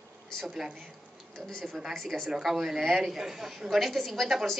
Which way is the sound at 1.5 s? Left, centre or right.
Centre.